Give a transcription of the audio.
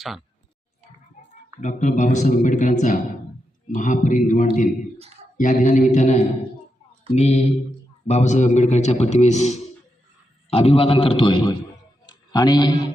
छान. डॉक्टर बाबासाहेब आंबेडकरांचा महापरिनिर्वाण दिन या दिनानिमित्तानं मी बाबासाहेब आंबेडकरांच्या प्रतिमेस अभिवादन करतो आहे आणि.